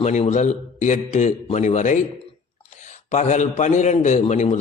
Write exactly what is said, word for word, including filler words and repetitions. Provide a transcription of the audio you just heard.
மணி முதல் எட்டு மணி வரை, பகல் பனிரெண்டு மணி முதல்.